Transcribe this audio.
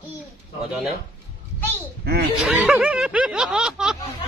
Wacane? T.